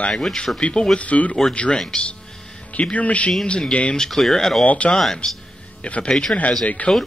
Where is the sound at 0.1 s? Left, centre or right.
Centre.